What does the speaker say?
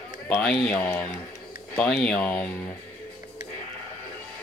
Bam. Bam.